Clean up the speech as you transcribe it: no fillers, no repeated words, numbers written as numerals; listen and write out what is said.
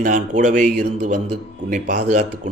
நான் கூடவே இருந்து வந்து உன்னை பாதுகாத்து.